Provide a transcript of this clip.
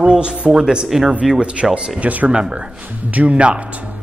Rules for this interview with Chelsea. Just remember, do not